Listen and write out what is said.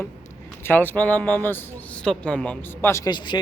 Çalışma lambamız, stop lambamız. Başka hiçbir şey.